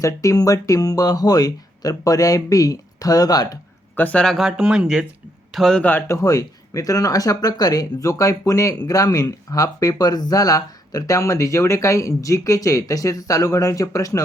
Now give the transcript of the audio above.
टिंब टिंब होय. तर पर्याय बी थळघाट. कसारा घाट म्हणजेच थळघाट होय. मित्रांनो, अशा प्रकारे जो काही पुणे ग्रामीण हा पेपर झाला, तर त्यामध्ये जेवढे काही जीकेचे तसेच चालू घडामोडीचे प्रश्न.